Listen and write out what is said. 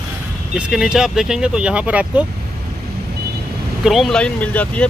इसके नीचे आप देखेंगे तो यहाँ पर आपको क्रोम लाइन मिल जाती है।